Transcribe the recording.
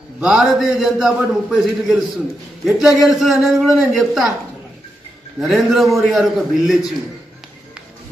Bharatiya Janata party 30 సీట్లు గెలుస్తుంది. ఎట్లా గెలుస్తుంది అనేది కూడా నేను చెప్తా. నరేంద్ర మోడీ గారు ఒక బిల్లు ఇచ్చిండు.